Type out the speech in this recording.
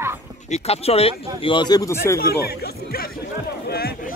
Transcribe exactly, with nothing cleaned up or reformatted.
He captured it. He was able to save the ball.